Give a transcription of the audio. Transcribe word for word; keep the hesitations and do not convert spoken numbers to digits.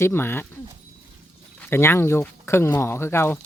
สิบหมา ก็ยังอยู่ครึ่งหม้อคือเก่า